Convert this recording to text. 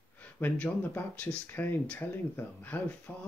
When John the Baptist came telling them how far